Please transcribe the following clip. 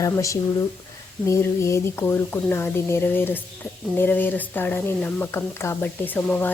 పరమశివుడు మీరు ఏది కోరుకున్నా అది నెరవేరుస్తాడని నమ్మకం. కాబట్టి సోమవారం.